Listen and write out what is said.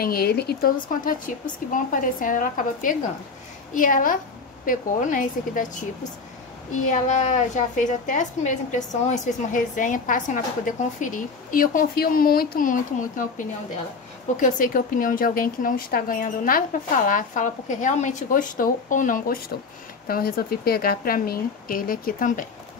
Ele e todos os contratipos que vão aparecendo, ela acaba pegando. E ela pegou, né, esse aqui da Tipos, e ela já fez até as primeiras impressões, fez uma resenha, passem lá para poder conferir. E eu confio muito, muito, muito na opinião dela, porque eu sei que a opinião de alguém que não está ganhando nada para falar, fala porque realmente gostou ou não gostou. Então eu resolvi pegar pra mim ele aqui também.